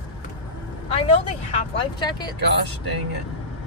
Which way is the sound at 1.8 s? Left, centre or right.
Centre.